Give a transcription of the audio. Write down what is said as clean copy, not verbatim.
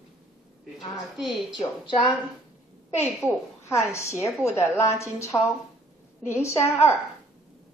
第九章，背部和胁部的拉筋操，032。